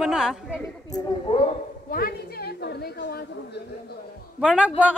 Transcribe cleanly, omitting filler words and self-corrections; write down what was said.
Bornok.